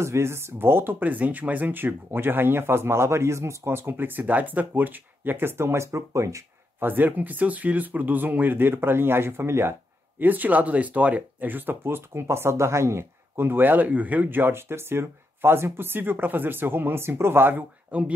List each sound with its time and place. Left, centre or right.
0.0 s speech: right
6.8 s speech: right
11.8 s speech: right
17.9 s speech: right